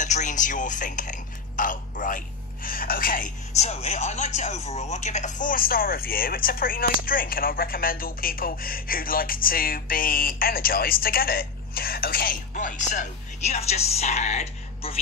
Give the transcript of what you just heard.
The dreams you're thinking. Oh, right. Okay, so I liked it overall. I'll give it a 4-star review. It's a pretty nice drink, and I recommend all people who'd like to be energized to get it. Okay, right, so you have just heard review.